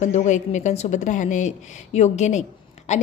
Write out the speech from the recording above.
पण दोघं एकमेकांसोबत राहणे योग्य नाही. आणि.